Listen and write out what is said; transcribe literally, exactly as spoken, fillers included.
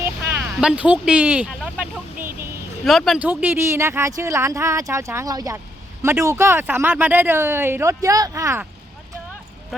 ค่ะ บรรทุกดี อ่ะรถบรรทุกดี รถบรรทุกดีๆนะคะ ชื่อร้านท่าชาวช้างเราอยากมาดูก็สามารถมาได้เลย รถเยอะค่ะ ๆรถเยอะ